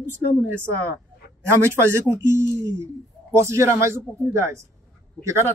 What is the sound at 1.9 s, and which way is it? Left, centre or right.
Speech, right.